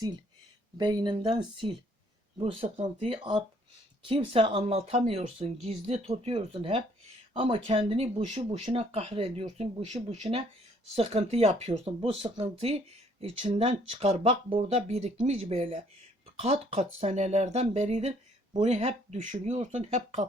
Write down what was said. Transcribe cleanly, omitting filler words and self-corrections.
Sil. Beyninden sil. Bu sıkıntıyı at. Kimse anlatamıyorsun. Gizli tutuyorsun hep. Ama kendini boşu boşuna kahrediyorsun. Boşu boşuna sıkıntı yapıyorsun. Bu sıkıntıyı içinden çıkar. Bak burada birikmiş böyle. Kat kat senelerden beridir. Bunu hep düşünüyorsun. Hep.